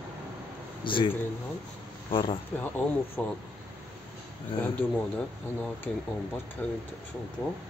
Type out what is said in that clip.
زيد. وراه. فيها homme و femme، فيها deux modèles. هنا كاين homme برك، هذا شامبوان.